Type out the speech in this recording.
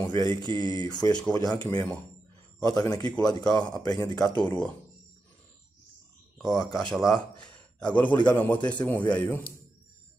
Vamos ver aí que foi a escova de arranque mesmo, ó. Ó, tá vendo aqui que o lado de cá, ó, a perninha de cá torou, ó. Ó, a caixa lá. Agora eu vou ligar minha moto aí, vocês vão ver aí, viu?